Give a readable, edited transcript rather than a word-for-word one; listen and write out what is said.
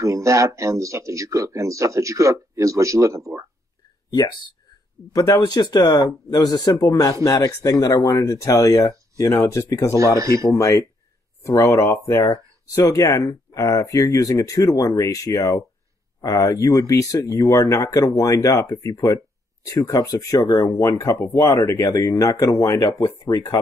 That and the stuff that you cook, and the stuff that you cook is what you're looking for. Yes. But that was just a simple mathematics thing that I wanted to tell you, just because a lot of people might throw it off there. So again, if you're using a 2-to-1 ratio, you are not going to wind up, if you put 2 cups of sugar and 1 cup of water together, you're not going to wind up with 3 cups.